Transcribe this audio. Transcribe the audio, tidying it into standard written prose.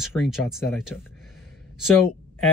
Screenshots that I took. So